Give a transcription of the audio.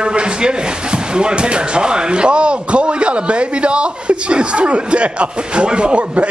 Everybody's getting. We want to take our time. Oh, Chloe got a baby doll? She just threw it down. Poor baby.